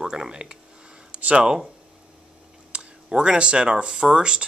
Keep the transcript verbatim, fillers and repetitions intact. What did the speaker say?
We're going to make. So we're going to set our first